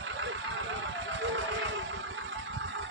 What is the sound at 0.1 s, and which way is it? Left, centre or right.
Vehicle, right.